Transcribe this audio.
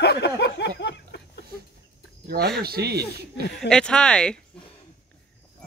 You're under siege. It's high.